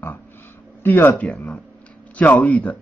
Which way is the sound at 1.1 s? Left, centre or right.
Centre.